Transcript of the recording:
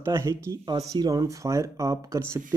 है कि 80 round fire आप कर सकते।